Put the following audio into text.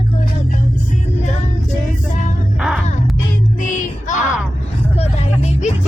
సింగం చేసా.